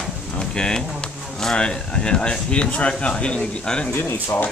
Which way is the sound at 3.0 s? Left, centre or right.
Centre.